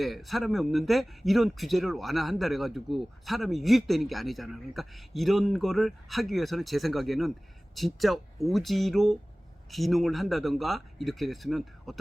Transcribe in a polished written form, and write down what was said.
사람이 없는데 이런 규제를 완화한다 그래가지고 사람이 유입되는 게 아니잖아요. 그러니까 이런 거를 하기 위해서는 제 생각에는 진짜 오지로 귀농을 한다던가 이렇게 됐으면 어떤